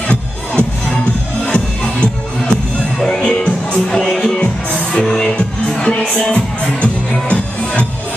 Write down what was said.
Work it, make it, do it, makes us.